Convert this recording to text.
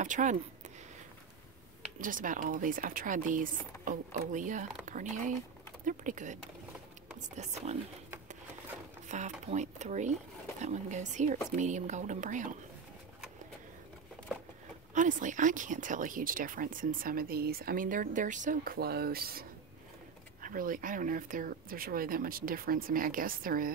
I've tried just about all of these. I've tried these Olea Garnier. They're pretty good. What's this one? 5.3. That one goes here. It's medium golden brown. Honestly, I can't tell a huge difference in some of these. I mean, they're so close. I don't know if there's really that much difference. I mean, I guess there